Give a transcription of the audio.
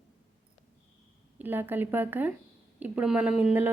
ఇలా కలిపాక ఇప్పుడు మనం ఇందులో